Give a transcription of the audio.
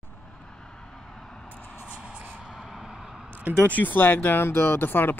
And don't you flag down the fire department.